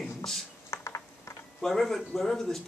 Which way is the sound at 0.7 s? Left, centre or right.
Left.